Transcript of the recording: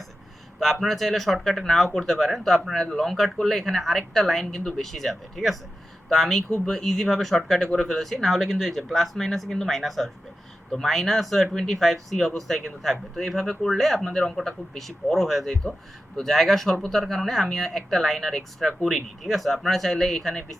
তো আপনারা চাইলে শর্টকাটে নাও করতে পারেন। তো আপনারা লং কাট করলে এখানে আরেকটা লাইন কিন্তু বেশি যাবে, ঠিক আছে? তো আমি খুব ইজিভাবে শর্টকাটে করে ফেলেছি, না হলে কিন্তু এই যে প্লাস মাইনাসে কিন্তু মাইনাস আসবে, তো -25c অবস্থায় কিন্তু থাকবে। তো এইভাবে করলে আপনাদের অঙ্কটা খুব বেশি বড় হয়ে যেত। তো জায়গা স্বল্পতার কারণে আমি একটা লাইন আর এক্সট্রা করিনি, ঠিক আছে? আপনারা চাইলে এখানে।